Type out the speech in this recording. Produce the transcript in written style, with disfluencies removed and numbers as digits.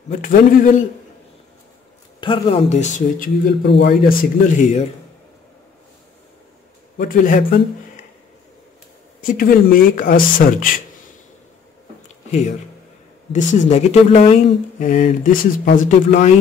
But when we will turn on this switch, we will provide a signal here. What will happen? It will make a surge here. This is negative line and this is positive line.